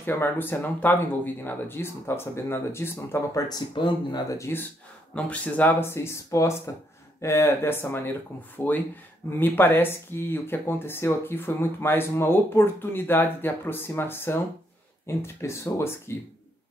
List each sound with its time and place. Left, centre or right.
0.0 s speech: left
3.3 s speech: left
4.5 s speech: left
5.1 s speech: left